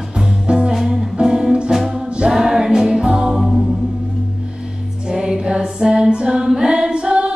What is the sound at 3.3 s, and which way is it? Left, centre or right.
Music, centre.